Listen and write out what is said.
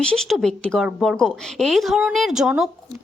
বিশিষ্ট ব্যক্তিবর্গ। এই ধরনের জন।